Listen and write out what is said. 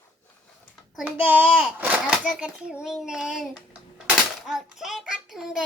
근데 여자가 재밌는 새 같은 게.